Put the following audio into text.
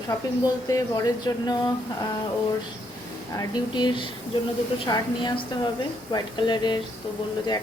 Shopping বলতে বরের জন্য ওর ডিউটির জন্য দুটো শার্ট নিয়ে আসতে হবে হোয়াইট কালারের। তো বললো যে।